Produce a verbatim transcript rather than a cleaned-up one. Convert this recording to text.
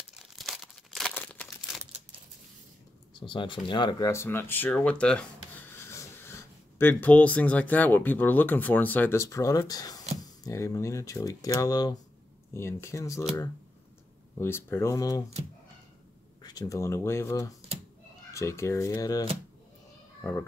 So aside from the autographs, I'm not sure what the big pulls, things like that, what people are looking for inside this product. Yadier Molina, Joey Gallo, Ian Kinsler, Luis Perdomo, Christian Villanueva, Jake Arrieta, Robert